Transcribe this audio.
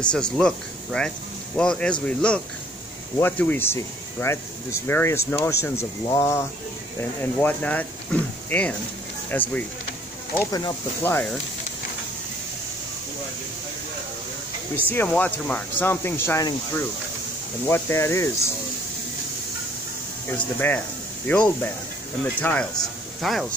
It says look, right? Well, as we look, what do we see, right? There's various notions of law and whatnot. And as we open up the flyer, we see a watermark, something shining through. And what that is, is the bath, the old bath, and the tiles. Tiles.